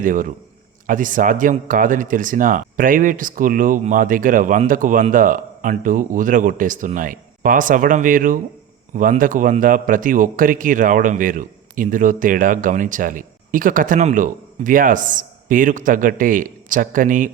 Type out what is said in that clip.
ఎవరు? అది సాధ్యం కాదని తెలిసినా ప్రైవేటు స్కూళ్ళు మా దగ్గర 100కు 100 అంటూ ఊదరగొట్టేస్తున్నాయి. పాస్ అవ్వడం వేరు, 100కు 100 ప్రతి ఒక్కరికి రావడం వేరు. ఇందులో తేడా గమనించాలి. ఇక కథనంలో వ్యాస్ పేరుకు తగ్గట్టే చక్కని